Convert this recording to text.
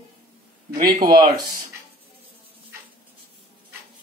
Greek words.